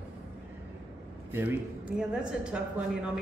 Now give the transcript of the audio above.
Debbie? Yeah, that's a tough one. You know, I mean,